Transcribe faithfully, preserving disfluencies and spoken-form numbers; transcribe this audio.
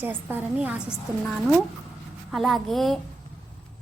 చేస్తారని ఆశిస్తున్నాను. అలాగే.